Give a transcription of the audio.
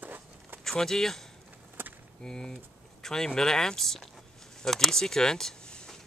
20 milliamps of DC current.